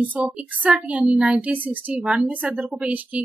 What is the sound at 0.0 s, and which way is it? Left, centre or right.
A woman's voice, right.